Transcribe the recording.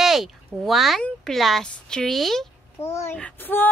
Okay, 1 plus 3? 4. 4.